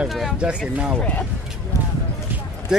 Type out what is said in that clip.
Just an hour.